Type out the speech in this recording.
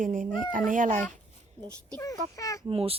นี่นี่อันนี้อะไร Mustikka. หมู